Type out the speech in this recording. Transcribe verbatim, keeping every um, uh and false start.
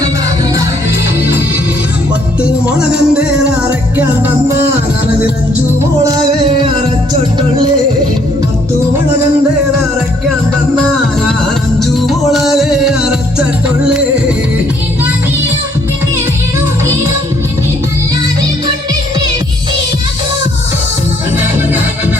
പത്ത് മുളകന്തേൽ അരയ്ക്കാൻ തന്നാൽ ഞാനതിലഞ്ചു മുളകേ അരച്ചിട്ടുള്ളേ. പത്തു മുളകന്തേൽ അരയ്ക്കാൻ തന്നാൽ ഞാൻ അഞ്ചു മുളകേ അരച്ചിട്ടുള്ളേ. വേണ്ടെങ്കിലും പിന്നെ വേണമെങ്കിലും എന്നെ തല്ലാതെ കൊണ്ടെന്നെ വീട്ടിലാക്കൂ.